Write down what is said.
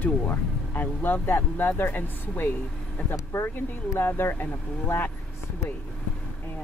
Door. I love that leather and suede. That's a burgundy leather and a black suede.